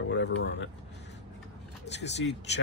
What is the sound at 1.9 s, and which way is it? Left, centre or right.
Speech, left.